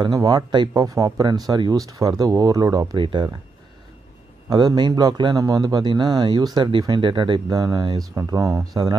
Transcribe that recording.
பாருங்கள், what type of operands are used for the overload operator? அதாவது main பிளாக்கில் நம்ம வந்து பார்த்திங்கன்னா user define data type தான் யூஸ் பண்ணுறோம். ஸோ அதனால்.